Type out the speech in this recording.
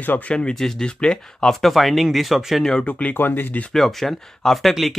Option which is display. After finding this option, you have to click on this display option. After clicking